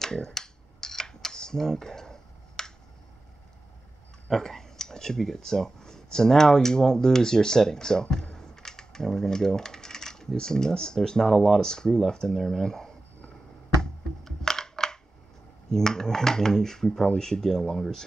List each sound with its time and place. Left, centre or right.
0.0 s computer keyboard: centre
4.3 s speech: centre
8.4 s a sound: centre
11.0 s speech: centre
11.7 s speech: centre
13.7 s a sound: centre
15.7 s speech: centre